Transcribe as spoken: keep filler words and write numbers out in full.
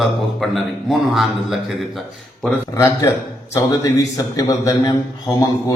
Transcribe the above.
पाऊस पडणार आहे, म्हणून हा अंदाज लक्षात घ्यायचा. परत राज्यात चौदा ते वीस सप्टेंबर दरम्यान हवामान कोरडं.